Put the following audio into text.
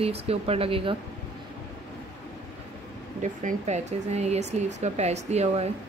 Sleeves के ऊपर लगेगा। डिफरेंट पैचेस हैं, ये स्लीव्स का पैच दिया हुआ है।